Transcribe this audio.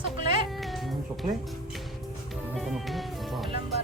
Sukli? Ang sukli? Ano pa sukli? Walang.